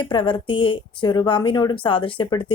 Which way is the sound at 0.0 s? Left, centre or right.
Centre.